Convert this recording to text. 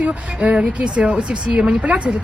В якісь оці всі маніпуляції для.